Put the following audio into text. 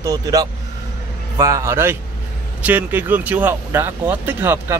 Tô tự động. Và ở đây trên cái gương chiếu hậu đã có tích hợp.